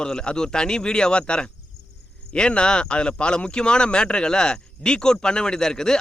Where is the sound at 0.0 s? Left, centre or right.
Centre.